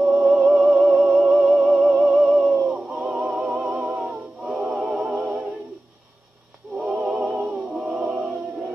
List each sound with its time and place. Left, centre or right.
0.2 s music: centre
2.4 s music: centre
6.8 s a sound: centre